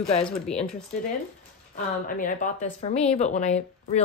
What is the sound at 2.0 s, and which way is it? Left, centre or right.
Speech, left.